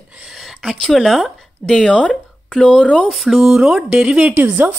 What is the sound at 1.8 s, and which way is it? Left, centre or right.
Speech, centre.